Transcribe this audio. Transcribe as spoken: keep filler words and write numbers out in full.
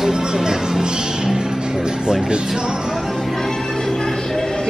Or blankets.